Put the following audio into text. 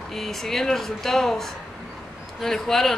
Y si bien los resultados no le jugaron.